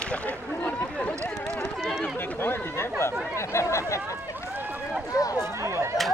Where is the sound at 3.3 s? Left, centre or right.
Left.